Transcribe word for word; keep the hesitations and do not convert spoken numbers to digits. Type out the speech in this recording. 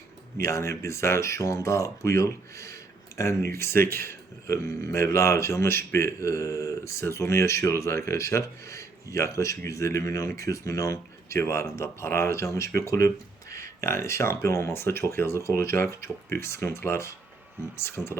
Yani bizler şu anda bu yıl en yüksek meblağ harcamış bir e, sezonu yaşıyoruz arkadaşlar. Yaklaşık yüz elli milyon iki yüz milyon civarında para harcamış bir kulüp. Yani şampiyon olmasa çok yazık olacak. Çok büyük sıkıntılar sıkıntılar.